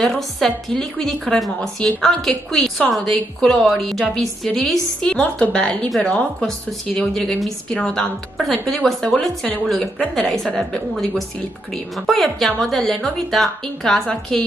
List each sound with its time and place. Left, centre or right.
0.0 s a woman's voice: centre
7.2 s a woman's voice: centre
10.1 s a woman's voice: centre